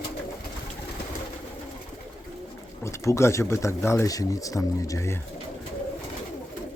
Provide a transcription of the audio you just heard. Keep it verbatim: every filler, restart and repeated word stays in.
Odpukać, aby tak dalej się nic tam nie dzieje.